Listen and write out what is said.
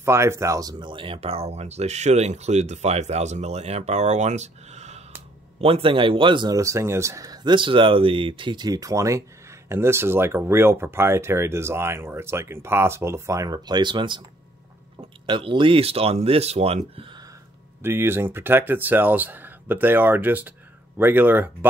5,000 milliamp hour ones. They should include the 5,000 milliamp hour ones. One thing I was noticing is this is out of the TT20, and this is like a real proprietary design where it's like impossible to find replacements. At least on this one, they're using protected cells, but they are just regular